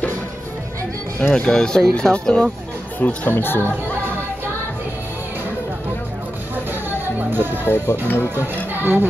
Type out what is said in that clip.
All right, guys. Are you comfortable? Food's coming soon. You got the call button and everything? Mm-hmm.